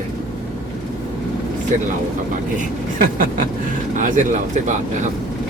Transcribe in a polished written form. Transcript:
เส้นเหล่าครับบ้านนี้ หาเส้นเหล่าเส้นบาทนะครับ